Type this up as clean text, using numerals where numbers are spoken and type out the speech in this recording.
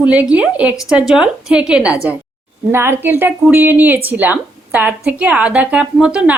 ফুলে গিয়ে এক্সট্রা জল থেকে না যায়। নারকেলটা কুড়িয়ে নিয়েছিলাম, তার থেকে আধা কাপ মতো।